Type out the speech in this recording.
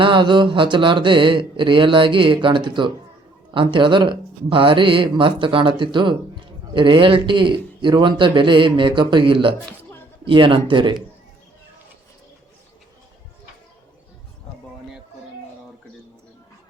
ಅದು ಹಚ್ಚಲಾರ್ದೆ ರಿಯಲ್ ಆಗಿ ಕಾಣ್ತಿತ್ತು ಅಂತ ಹೇಳಿದ್ರೆ ಭಾರಿ ಮಸ್ತ್ ಕಾಣತ್ತಿತ್ತು. ರಿಯಾಲಿಟಿ ಇರುವಂಥ ಬೆಲೆ ಮೇಕಪ್ಪಿಗಿಲ್ಲ, ಏನಂತೀರಿ? ಭವಾನಿ ಅಕ್ಕವ್ರು ಅವ್ರ ಕಡೆ.